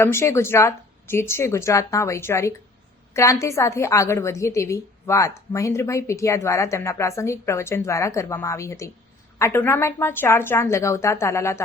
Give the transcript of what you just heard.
રમશે ગુજરાત, જીતશે ગુજરાતના વૈચારિક ક્રાંતિ સાથે આગળ વધીએ તેવી વાત મહેન્દ્રભાઈ પીઠિયા દ્વારા તેમના પ્રાસંગિક પ્રવચન દ્વારા કરવામાં આવી હતી. આ ટુર્નામેન્ટમાં ચાર ચાંદ લગાવતા તાલાલા.